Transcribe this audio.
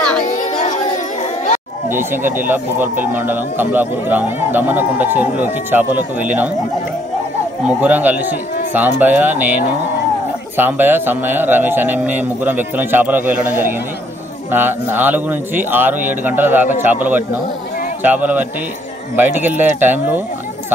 జయశంకర్ జిల్లా భూపాలపల్లి మండలం కమలాపూర్ గ్రామం దమనకుంట చెరువులోకి చేపలకు వెళ్ళినాం. ముగ్గురం కలిసి సాంబయ్య, నేను, సాంబయ్య, సమ్మయ్య, రమేష్ అనే మేము ముగ్గురం వ్యక్తులను చేపలకు వెళ్ళడం జరిగింది. 4 నుంచి 6-7 గంటల దాకా చేపలు పట్టినాం. చేపలు పట్టి బయటికి వెళ్ళే టైంలో.